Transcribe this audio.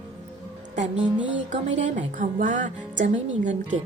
แต่มีหนี้ก็ไม่ได้หมายความว่าจะไม่มีเงินเก็บ